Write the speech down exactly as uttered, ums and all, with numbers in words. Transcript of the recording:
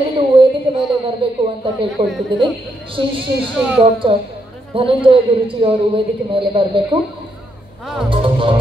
ವೇದಿಕೆ ಮೇಲೆ ಬರಬೇಕು ಅಂತ ಕೇಳ್ಕೊಳ್ತಿದ್ದೀನಿ. ಶ್ರೀ ಶ್ರೀ ಶ್ರೀ ಡಾಕ್ಟರ್ ಧನಂಜಯ ಗುರುಜಿ ಅವರು ವೇದಿಕೆ ಮೇಲೆ ಬರಬೇಕು.